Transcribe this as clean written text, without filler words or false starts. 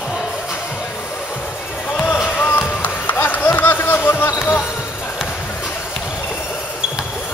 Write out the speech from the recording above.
ボール回してこう、ボール回してこう。